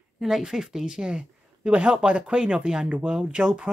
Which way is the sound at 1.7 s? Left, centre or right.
Right.